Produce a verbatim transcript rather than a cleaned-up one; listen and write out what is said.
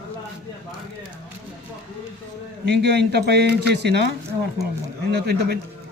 నింగే ఇంత పై చేసిన ఇంత పై.